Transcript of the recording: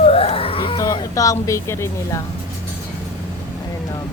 Ito ang bakery nila. Ayun o.